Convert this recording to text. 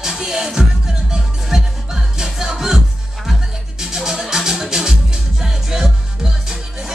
Gonna make this rap about kids on boots. I collect the future, all that I ever do is produce a giant drill. Boys in the